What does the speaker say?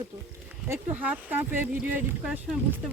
একটু হাত কাঁপে ভিডিও এডিট করার সময়, বুঝতে।